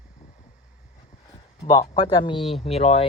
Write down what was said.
เบาะก็จะมีรอย